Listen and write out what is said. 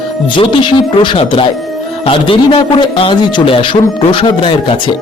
জ্যোতিষী প্রসাদ রায়। আর দেরি না করে আজই চলে আসুন প্রসাদ রায়ের কাছে।